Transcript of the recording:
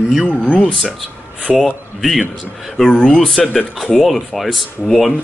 New rule set for veganism, a rule set that qualifies one.